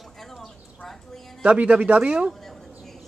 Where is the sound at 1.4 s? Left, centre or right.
Right.